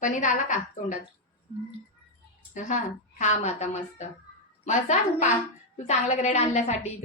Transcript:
पनीर आला का तोंडात? हा, खा मग आता मस्त मस्त हा, तू चांगला ग्रेड आणल्यासाठी.